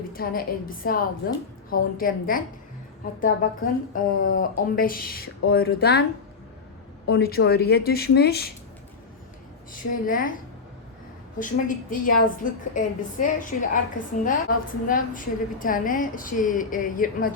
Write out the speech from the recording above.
Bir tane elbise aldım H&M'den. Hatta bakın 15 eurodan 13 euroya düşmüş. Şöyle hoşuma gitti yazlık elbise. Şöyle arkasında altında şöyle bir tane şey yırtmaç.